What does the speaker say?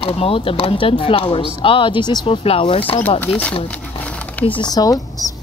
Promote abundant flowers. Oh, this is for flowers. How about this one? This is salt.